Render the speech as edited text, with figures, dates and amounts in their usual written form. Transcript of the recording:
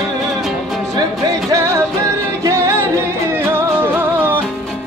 Ji pey te bir geriya.